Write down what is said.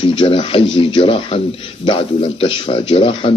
في جناحيه جراحا بعد لم تشفى، جراحا.